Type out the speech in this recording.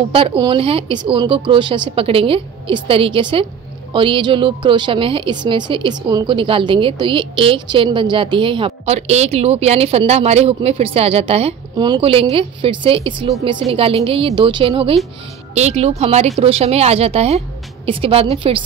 ऊपर ऊन है, इस ऊन को क्रोशा से पकड़ेंगे इस तरीके से और ये जो लूप क्रोशा में है इसमें से इस ऊन को निकाल देंगे तो ये एक चेन बन जाती है यहाँ और एक लूप यानी फंदा हमारे हुक में फिर से आ जाता है। ऊन को लेंगे, फिर से इस लूप में से निकालेंगे, ये दो चेन हो गई, एक लूप हमारे क्रोशा में आ जाता है। इसके बाद में फिर